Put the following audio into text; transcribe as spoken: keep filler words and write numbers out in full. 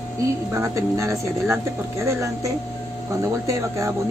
Y van a terminar hacia adelante, porque adelante cuando voltee va a quedar bonito.